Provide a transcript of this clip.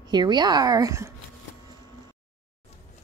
Here we are.